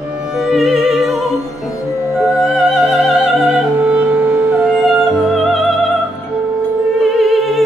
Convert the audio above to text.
Io.